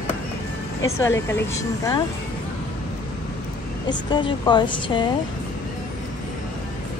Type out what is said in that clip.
इस वाले कलेक्शन का। इसका जो कॉस्ट है।